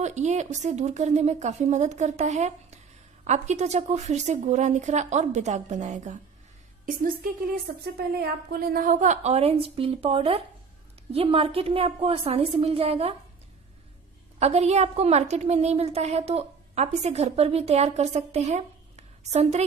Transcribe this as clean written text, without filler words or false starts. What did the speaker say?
ये उसे दूर करने में काफी मदद करता है। आपकी त्वचा को फिर से गोरा, निखरा और बेदाग बनाएगा। इस नुस्खे के लिए सबसे पहले आपको लेना होगा orange peel powder. ये मार्केट में आपको आसानी से मिल जाएगा। अगर ये आपको मार्केट में नहीं मिलता है तो आप इसे घर पर भी तैयार कर सकते हैं। संतरे।